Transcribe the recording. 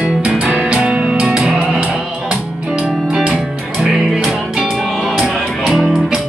Baby, don't you wanna go?